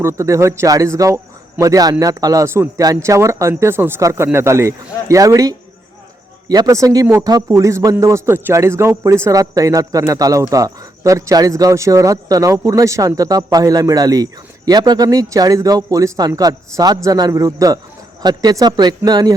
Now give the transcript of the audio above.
मृतदेह चाळीसगावमध्ये आणण्यात आला असून त्यांच्यावर अंत्यसंस्कार करण्यात आले. यावेळी या प्रसंगी मोठा पोलीस बंदोबस्त चाळीसगाव परिसरात तैनात करण्यात आला होता. तर चाळीसगाव शहरात तणावपूर्ण शांतता पाहायला मिळाली. या प्रकरणी चाळीसगाव पोलीस स्थानकात 7 जणांविरुद्ध हत्येचा प्रयत्न आणि